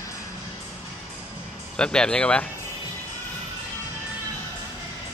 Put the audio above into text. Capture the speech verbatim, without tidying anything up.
Rất đẹp nha các bác.